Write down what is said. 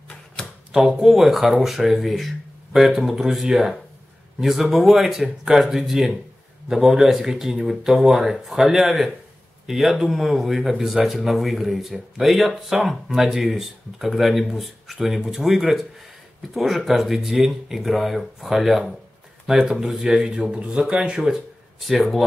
Толковая, хорошая вещь. Поэтому, друзья, не забывайте каждый день добавляйте какие-нибудь товары в халяве. И я думаю, вы обязательно выиграете. Да и я сам надеюсь когда-нибудь что-нибудь выиграть. И тоже каждый день играю в халяву. На этом, друзья, видео буду заканчивать. Всех благ.